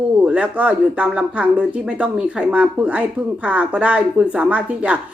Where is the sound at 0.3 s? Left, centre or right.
Right.